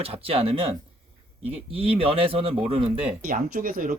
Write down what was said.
잡지 않으면 이게 이 면에서는 모르는데 양쪽에서 이렇게.